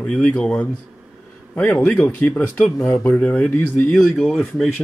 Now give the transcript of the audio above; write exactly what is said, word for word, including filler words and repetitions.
Illegal ones. I got a legal key, but I still don't know how to put it in. I had to use the illegal information.